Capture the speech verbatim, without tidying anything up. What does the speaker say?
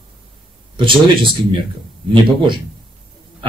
По человеческим меркам, не по Божьим.